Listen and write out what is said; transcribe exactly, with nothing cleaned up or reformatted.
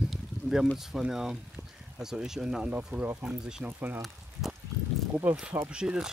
Und wir haben uns von der, also ich und ein anderer Fotograf haben sich noch von der Gruppe verabschiedet.